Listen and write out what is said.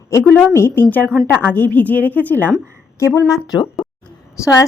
এগুলো আমি 3-4 ঘন্টা আগেই ভিজিয়ে রেখেছিলাম কেবলমাত্র সয়া।